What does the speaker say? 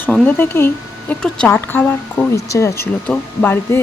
সন্ধ্যে থেকেই একটু চাট খাবার খুব ইচ্ছে যাচ্ছিলো, তো বাড়িতে।